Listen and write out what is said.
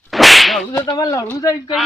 લડવું છે તમારે, લડવું છે એમ.